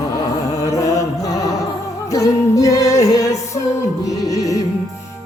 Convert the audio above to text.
사랑하는 예수님.